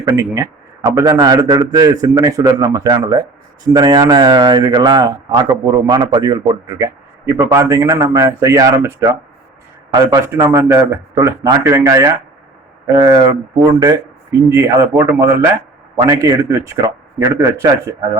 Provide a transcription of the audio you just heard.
பண்ணிக்கங்க. அப்போ தான் நான் அடுத்தடுத்து சிந்தனை சுடர் நம்ம சேனலை சிந்தனையான இதுக்கெல்லாம் ஆக்கப்பூர்வமான பதிவுகள் போட்டுட்ருக்கேன். இப்போ பார்த்தீங்கன்னா நம்ம செய்ய ஆரம்பிச்சிட்டோம். அது ஃபஸ்ட்டு நம்ம இந்த நாட்டு வெங்காயம், பூண்டு, இஞ்சி அதை போட்டு முதல்ல வணக்கி எடுத்து வச்சுக்கிறோம். எடுத்து வச்சாச்சு. அது.